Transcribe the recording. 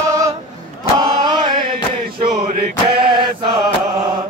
हाय ये शोर कैसा।